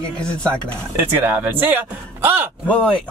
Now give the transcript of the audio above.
Because it's not going to happen. It's going to happen. See ya. Wait, wait, wait.